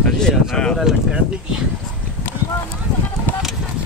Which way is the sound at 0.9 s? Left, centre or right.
Centre.